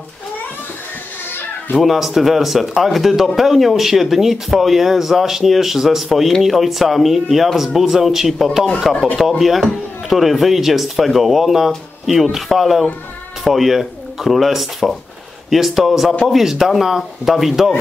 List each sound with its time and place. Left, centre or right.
1.8 s speech: centre
8.9 s speech: centre
9.4 s speech: centre